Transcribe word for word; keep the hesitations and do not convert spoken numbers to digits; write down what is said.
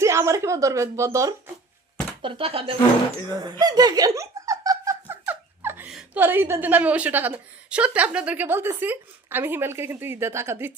তুই আমার কিভাবে ধরবে? ধর, তোর টাকা দেবো। দেখেন, তোর ঈদের দিন আমি অবশ্যই টাকা দেবো। সত্যি আপনাদেরকে বলতেছি, আমি হিমেলকে কিন্তু ঈদে টাকা দিচ্ছি।